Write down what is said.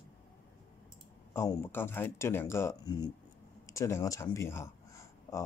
我们刚才这两个产品哈。